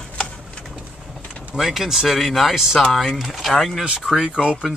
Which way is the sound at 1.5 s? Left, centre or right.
Centre.